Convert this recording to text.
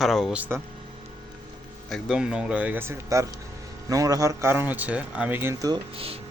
খারাপ অবস্থা, একদম নোংরা হয়ে গেছে। তার নোংরা হওয়ার কারণ হচ্ছে আমি কিন্তু